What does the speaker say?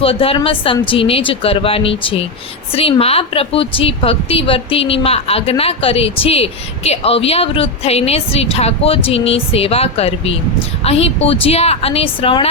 સ્વધર્મ સમજીને જ કરવાની છે. શ્રી મહાપ્રભુજી ભક્તિવર્ધિનીમાં આજ્ઞા કરે છે કે અવ્યાવૃત થઈને શ્રી ઠાકોરજીની સેવા કરવી. અહીં પૂજ્યા અને શ્રવણા.